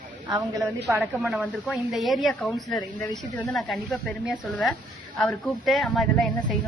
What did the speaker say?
அவங்கள வந்து இப்போ அடக்கம் பண்ண வந்திருக்கோம். இந்த ஏரியா கவுன்சிலர், இந்த விஷயத்தை வந்து நான் கண்டிப்பா பெருமையா சொல்லுவேன். அவர் கூப்பிட்டு அம்மா இதெல்லாம் என்ன செய்யணும்.